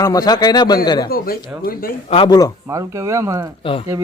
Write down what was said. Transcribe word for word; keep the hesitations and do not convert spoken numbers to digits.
મસા કઈ ના બંધ કર્યા. હા, બોલો. મારું કેવું એમ હે હા. કે.